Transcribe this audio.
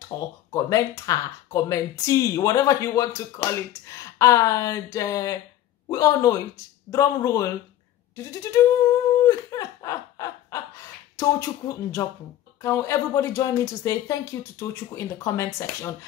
Commenter, commentee, whatever you want to call it. And we all know it. Drum roll. Tochukwu Njoku. Can everybody join me to say thank you to Tochukwu in the comment section?